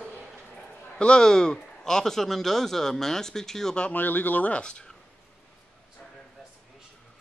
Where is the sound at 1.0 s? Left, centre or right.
Centre.